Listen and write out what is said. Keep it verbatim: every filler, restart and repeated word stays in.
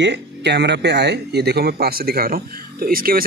ये कैमरा पे आए। ये देखो मैं पास से दिखा रहा हूँ। तो इसके वजह से।